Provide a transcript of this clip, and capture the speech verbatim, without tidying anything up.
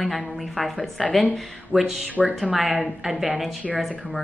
I'm only five foot seven, which worked to my advantage here as a commercial.